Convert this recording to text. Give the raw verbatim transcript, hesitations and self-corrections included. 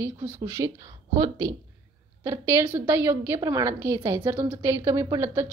खुसखुशीत होते. तर तेलसुद्धा योग्य प्रमाणात घ्यायचं आहे. जर तुमचं तेल कमी पडलं तर.